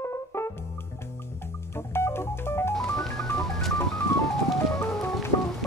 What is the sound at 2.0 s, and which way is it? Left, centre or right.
Music, left.